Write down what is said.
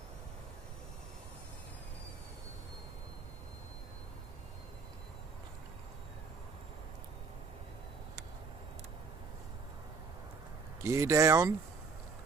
Gear down.